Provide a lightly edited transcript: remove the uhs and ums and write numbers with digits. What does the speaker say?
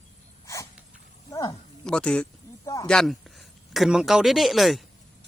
บ่ถือ ยัน ขึ้นหมองเก่าเด๊ะๆเลย